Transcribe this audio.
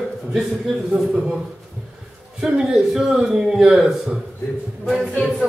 10 лет, 11 год. Все не меняется.